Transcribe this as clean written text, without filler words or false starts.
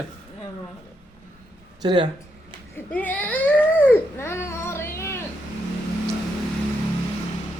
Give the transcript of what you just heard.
சரியா? நான்.